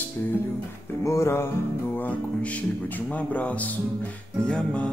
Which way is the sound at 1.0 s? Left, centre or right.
Left.